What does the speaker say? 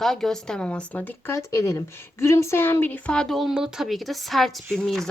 Göz temasına dikkat edelim. Gülümseyen bir ifade olmalı. Tabii ki de sert bir mizah.